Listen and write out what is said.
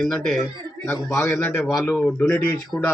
ఏంటంటే నాకు బాగా ఏంటంటే వాళ్ళు డొనేట్ చేసి కూడా.